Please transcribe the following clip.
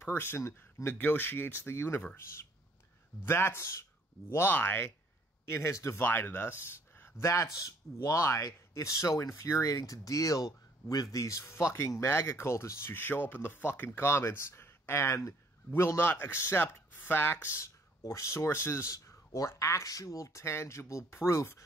person negotiates the universe. That's why it has divided us. That's why it's so infuriating to deal with these fucking MAGA cultists who show up in the fucking comments and will not accept facts or sources or actual tangible proof.